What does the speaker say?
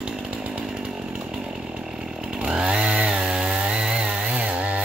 (no speech)